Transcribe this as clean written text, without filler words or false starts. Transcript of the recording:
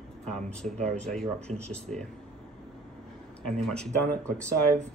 So those are your options just there. And then once you've done it, click save.